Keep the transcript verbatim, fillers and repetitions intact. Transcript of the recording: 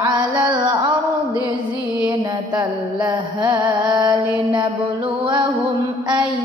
على الأرض زينة لها لنبلوهم.